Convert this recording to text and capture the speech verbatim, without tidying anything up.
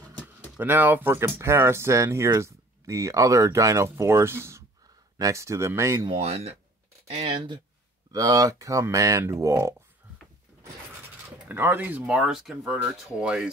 But now, for comparison, here's the other Dinoforce next to the main one, and the Command Wolf. And are these Mars Converter toys?